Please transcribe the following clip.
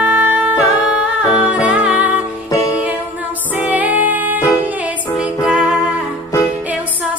E eu não sei explicar, eu só